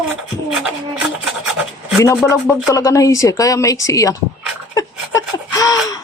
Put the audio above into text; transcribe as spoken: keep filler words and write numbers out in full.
Pumunta na dito. Binabalagbag talaga na Hazel, kaya maiksi yan.